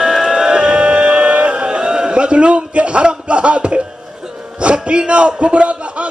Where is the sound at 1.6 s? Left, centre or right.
Right.